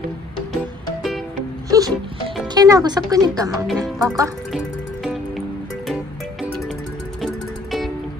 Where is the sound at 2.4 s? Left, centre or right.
Centre.